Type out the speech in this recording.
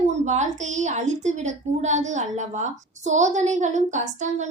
உன் வாழ்க்கையை அழித்துவிடக் கூடாது அல்லவா? சோதனைகளும் கஷ்டங்களும்.